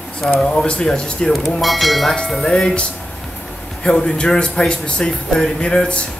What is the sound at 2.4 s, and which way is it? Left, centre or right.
Speech, centre.